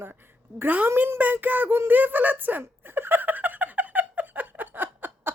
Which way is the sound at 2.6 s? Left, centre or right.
Right.